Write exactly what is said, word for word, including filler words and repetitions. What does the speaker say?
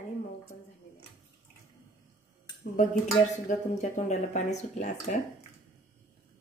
आणि मऊ पण झालेले आहे. बघितल्यावर सुद्धा तुमच्या तोंडाला पाणी सुटलं असेल.